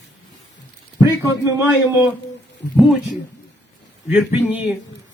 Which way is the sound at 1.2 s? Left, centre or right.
Centre.